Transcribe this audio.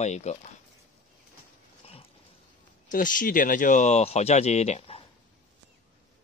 一个，这个细点的就好嫁接一点。